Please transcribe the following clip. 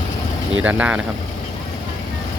นี่ด้านหน้านะครับ